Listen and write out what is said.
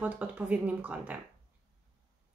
pod odpowiednim kątem.